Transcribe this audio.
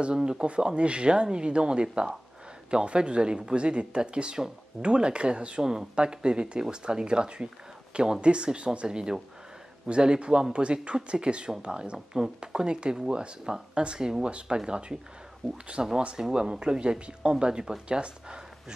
Zone de confort n'est jamais évident au départ, car en fait vous allez vous poser des tas de questions. D'où la création de mon pack PVT Australie gratuit qui est en description de cette vidéo. Vous allez pouvoir me poser toutes ces questions par exemple. Donc connectez-vous, inscrivez-vous à ce pack gratuit ou tout simplement inscrivez-vous à mon club VIP en bas du podcast.